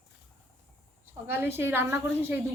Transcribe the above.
সকালে সেই রান্না করেছি, সেই।